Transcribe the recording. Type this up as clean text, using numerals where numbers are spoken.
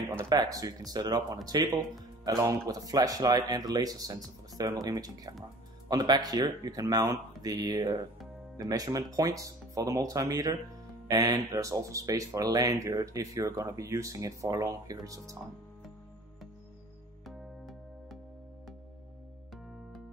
On the back, so you can set it up on a table along with a flashlight and a laser sensor for the thermal imaging camera. On the back here, you can mount the measurement points for the multimeter, and there's also space for a lanyard if you're going to be using it for long periods of time.